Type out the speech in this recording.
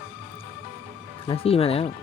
คาซี่มาแล้ว